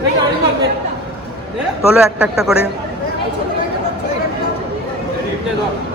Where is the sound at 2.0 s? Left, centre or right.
Centre.